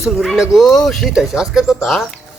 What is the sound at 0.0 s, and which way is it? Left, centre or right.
Speech, centre.